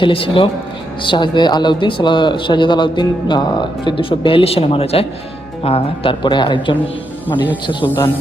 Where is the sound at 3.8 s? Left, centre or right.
Left.